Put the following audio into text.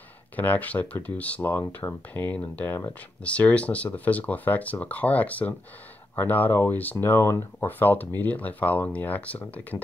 can actually produce long-term pain and damage. The seriousness of the physical effects of a car accident are not always known or felt immediately following the accident. It can